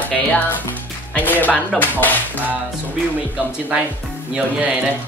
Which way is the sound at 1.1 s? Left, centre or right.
Left.